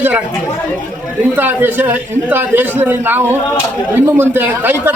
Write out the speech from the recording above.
ಬೇಜಾರಾಗ್ತದೆ. ಇಂತಹ ದೇಶದಲ್ಲಿ ನಾವು ಇನ್ನು ಮುಂದೆ ಕೈ.